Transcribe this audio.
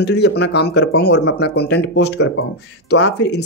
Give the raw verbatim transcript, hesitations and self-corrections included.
अपना काम कर पाऊँ और मैं अपना कंटेंट पोस्ट कर पाऊँ। तो आप फिर।